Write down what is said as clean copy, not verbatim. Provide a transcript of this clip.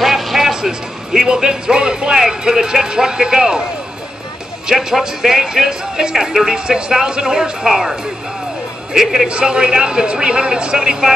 Passes. He will then throw the flag for the jet truck to go. Jet truck's advantages, it's got 36,000 horsepower. It can accelerate out to 375.